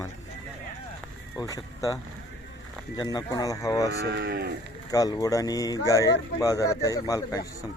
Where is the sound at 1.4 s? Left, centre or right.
Centre.